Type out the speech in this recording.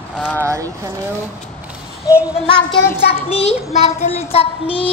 আর এইখানেও নারকেলের চাটনি, নারকেলের চাটনি।